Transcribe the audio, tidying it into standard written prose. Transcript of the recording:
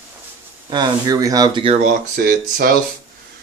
And here we have the gearbox itself.